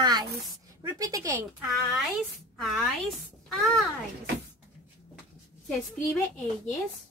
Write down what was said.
Eyes. Repeat again. Eyes, eyes, eyes. Se escribe eyes.